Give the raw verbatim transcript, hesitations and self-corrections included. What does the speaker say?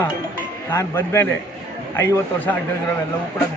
ನಾನು ಬಂದಮೇಲೆ ಐವತ್ತು ವರ್ಷ ಆಗದಿರೋವೆಲ್ಲವೂ ಕೂಡ.